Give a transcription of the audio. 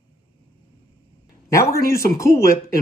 Now we're going to use some Cool Whip and